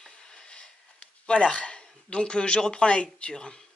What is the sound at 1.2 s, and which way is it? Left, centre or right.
Speech, left.